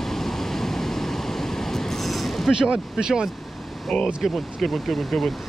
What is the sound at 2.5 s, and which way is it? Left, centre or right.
Speech, right.